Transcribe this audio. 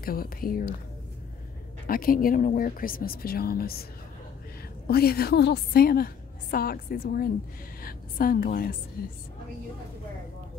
Go up here. I can't get them to wear Christmas pajamas. Look at the little Santa socks. He's wearing sunglasses.